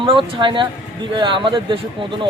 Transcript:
আমরাও চাই না আমাদের দেশে কোনো।